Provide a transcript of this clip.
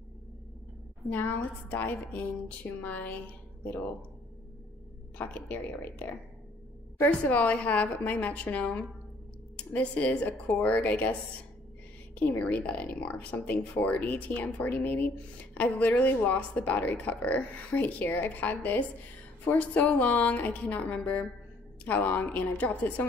Now let's dive into my little pocket area right there. First of all, I have my metronome. This is a Korg, I guess. I can't even read that anymore. Something 40, TM40 maybe. I've literally lost the battery cover right here. I've had this for so long, I cannot remember how long, and I've dropped it so